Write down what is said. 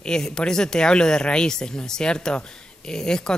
Por eso te hablo de raíces, ¿no es cierto? Es